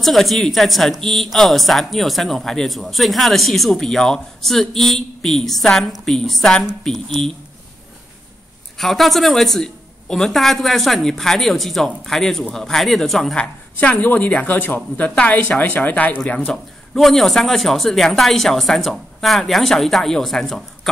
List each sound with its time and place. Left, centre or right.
0.0 s speech: centre
8.7 s speech: centre
13.4 s speech: centre